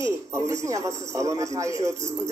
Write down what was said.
Wir wissen ja, was das für eine Partei ist. Und